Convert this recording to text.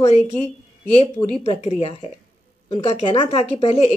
होने की ये पूरी प्रक्रिया है। उनका कहना था कि पहले।